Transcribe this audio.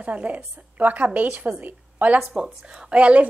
Dessa. Eu acabei de fazer. Olha as pontas. Olha a.